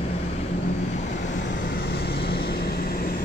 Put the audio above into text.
(no speech)